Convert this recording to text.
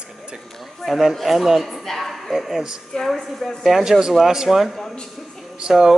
And then Banjo's the last one. So.